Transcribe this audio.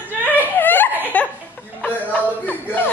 You let all of it go.